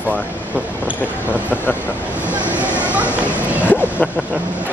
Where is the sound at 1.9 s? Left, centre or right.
Centre.